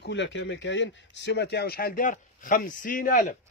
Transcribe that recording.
Couleurs كامل كاين. السومه تاعو شحال دار؟ 50,000.